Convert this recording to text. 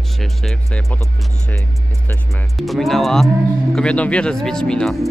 Dzisiejszych, sobie po to tu dzisiaj jesteśmy. Wspominała taką jedną wieżę z Wiedźmina.